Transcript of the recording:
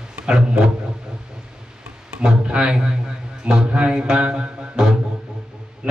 Alo 1 1 2 1 2 3 4.